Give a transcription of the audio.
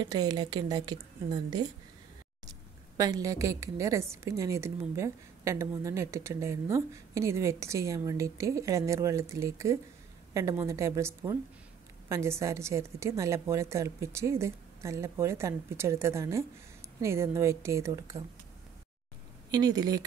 ട്രേയിലാക്കി ഉണ്ടാക്കുന്നുണ്ട്. വാനില കേക്കിന്റെ റെസിപ്പി ഞാൻ ഇതിനു മുമ്പേ 2-3 ഇട്ടിട്ടുണ്ടായിരുന്നു. ഇനി ഇത് വെറ്റ് ചെയ്യാൻ വേണ്ടിയിട്ട് ഇളനീർ വെള്ളത്തിലേക്ക് 2-3 ടേബിൾ സ്പൂൺ പഞ്ചസാര ചേർത്തിട്ട് നല്ലപോലെ തിളപ്പിച്ച് ഇത് നല്ലപോലെ തണുപ്പിച്ചെടുത്തതാണ്. ഇനി ഇതൊന്ന് വെറ്റ് ചെയ്ത് കൊടുക്കാം. ഇനി ഇതിലേക്ക്